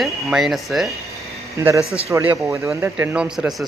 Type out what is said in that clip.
Minus இந்த resistor வழியாக போகும். இது வந்து 10 ஓம்ஸ்.